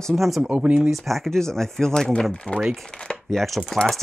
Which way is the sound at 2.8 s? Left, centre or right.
Left.